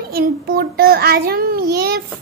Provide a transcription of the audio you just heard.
Input आज हम ये।